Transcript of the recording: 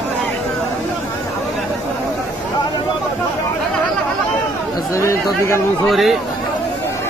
الزميل توفيق المنصوري.